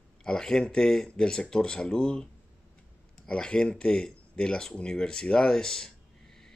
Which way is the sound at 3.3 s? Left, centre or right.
Centre.